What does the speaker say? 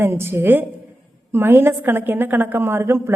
15 minus கணக்கு என்ன கணக்காக மாறிடும்?